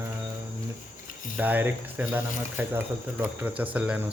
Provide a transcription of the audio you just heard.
Direct सेंधा नमक खायचा असेल तर डॉक्टरच्या सल्ल्यानुसार.